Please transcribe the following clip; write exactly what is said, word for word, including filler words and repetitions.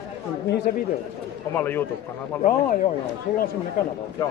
Mihin se video? Omalle YouTube-kanavalle. Joo, joo, joo. Sulla on semmoinen kanava. Joo.